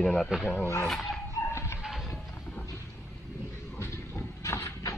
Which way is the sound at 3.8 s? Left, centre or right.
Left.